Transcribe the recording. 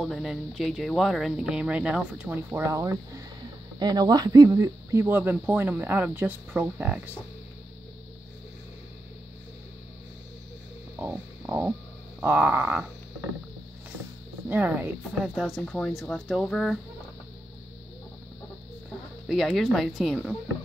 And JJ Watt are in the game right now for 24 hours. And a lot of people have been pulling them out of just ProPacks. Oh, ah. Alright, 5,000 coins left over. But yeah, here's my team.